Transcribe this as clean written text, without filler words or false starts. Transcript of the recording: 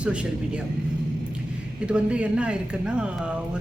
Social media. இது வந்து என்ன ஆயிருக்குன்னா, ஒரு